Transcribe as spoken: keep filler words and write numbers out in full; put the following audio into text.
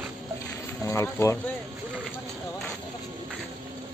Ngalpon.